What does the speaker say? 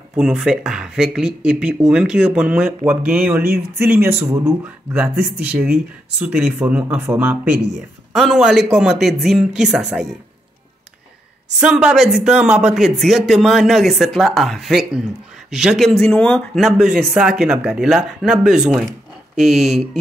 pou nou fè avèk li, epi ou menm ki reponn mwen, w ap genyen yon liv Ti Limyè sou Vodou gratis ti cheri sou telefòn ou an fòma PDF. An nou ale kòmante di m kisa sa ye. San m pa pèdi tan, m ap antre dirèkteman nan resèt la avèk nou. Jan ke m di nou an, n ap bezwen sa ke n ap gade la, n ap bezwen.